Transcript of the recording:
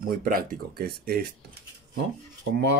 Muy práctico, que es esto, ¿no? Como